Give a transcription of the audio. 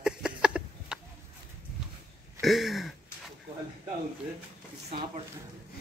सांप।